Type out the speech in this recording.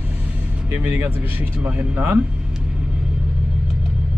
Heben wir die ganze Geschichte mal hinten an.